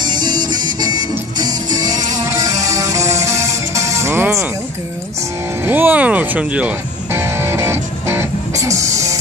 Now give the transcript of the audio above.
Let's go, girls. Вон оно в чем дело.